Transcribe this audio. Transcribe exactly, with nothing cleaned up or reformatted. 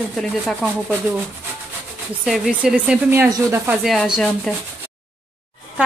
Então ele ainda tá com a roupa do, do serviço. Ele sempre me ajuda a fazer a janta. Tá.